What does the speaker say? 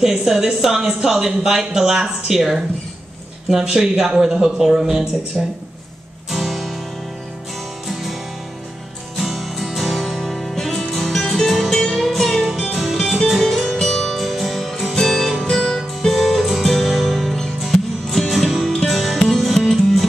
Okay, so this song is called Invite the Last Tear. And I'm sure you got We're the Hopeful Romantics, right?